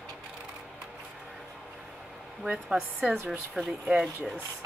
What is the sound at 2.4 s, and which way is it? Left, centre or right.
Speech, centre.